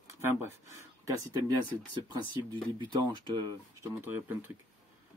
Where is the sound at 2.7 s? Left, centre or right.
Centre.